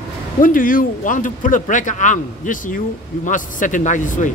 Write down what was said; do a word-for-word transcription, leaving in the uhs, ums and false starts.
When do you want to put the brake on? Yes, you, you must set it like this way.